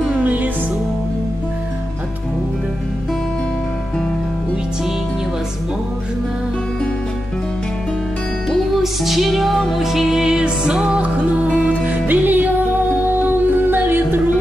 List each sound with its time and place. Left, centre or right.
0.1 s music: right
8.5 s music: centre; by 14.2 s right